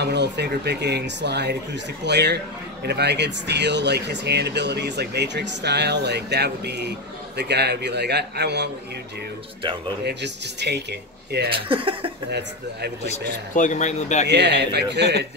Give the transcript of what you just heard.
Phenomenal finger picking slide acoustic player, and if I could steal like his hand abilities, like Matrix style, like that would be the guy. I'd be like, I want what you do. Just download it. And just take it. Yeah, I would like that. Just plug him right in the back of your head. Yeah, if I could.